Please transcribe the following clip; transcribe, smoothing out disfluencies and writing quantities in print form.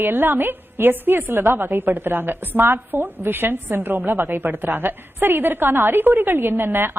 எல்லாமே SPSல தான் வகைப்படுத்துறாங்க. Smart phone vision சிண்ட்ரோம்ல வகைப்படுத்துறாங்க. சரி, இதற்கான அறிகுறிகள் என்னென்ன?